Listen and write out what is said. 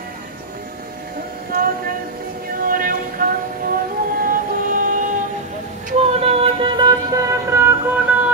Cantate al Signore un canto nuovo, suonate la cetra con